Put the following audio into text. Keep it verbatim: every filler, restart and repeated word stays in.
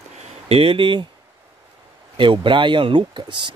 Ele é o Brian Lucas.